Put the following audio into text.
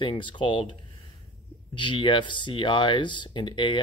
Things called GFCIs and